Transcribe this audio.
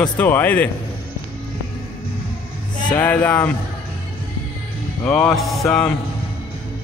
100, ajde. 7, 8.